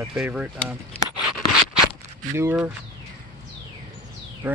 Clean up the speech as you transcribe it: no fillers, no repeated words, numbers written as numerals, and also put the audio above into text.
My favorite newer.